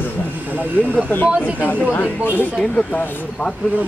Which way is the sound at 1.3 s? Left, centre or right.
Right.